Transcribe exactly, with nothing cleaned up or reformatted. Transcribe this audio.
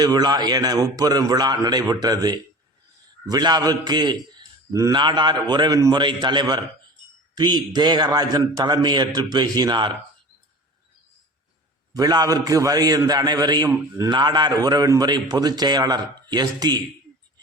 விழா என முப்பெரும் விழா நடைபெற்றது. விழாவுக்கு நாடார் உறவின் முறை தலைவர் பி தேகராஜன் தலைமையேற்று பேசினார். விழாவிற்கு வருகின்ற அனைவரையும் நாடார் உறவின் முறை பொதுச் செயலாளர் எஸ் டி.